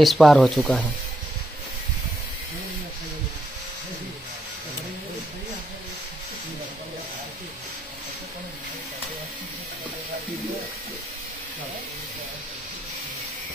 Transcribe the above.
इस पार हो चुका है।